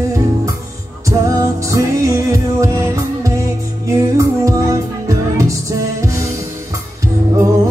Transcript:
Talk to you and make you understand. Oh.